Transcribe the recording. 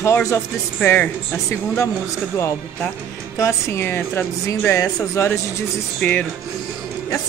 Hours of Despair, a segunda música do álbum, tá? Então, assim, traduzindo, é essas horas de desespero.